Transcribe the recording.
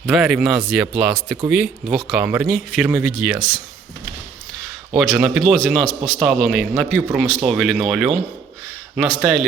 Двері в нас є пластикові, двохкамерні фірми VDS. Отже, на підлозі в нас поставлений напівпромисловий лінолеум. На стелі